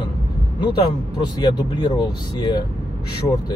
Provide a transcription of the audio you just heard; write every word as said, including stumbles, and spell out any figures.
Ну, там просто я дублировал все шорты.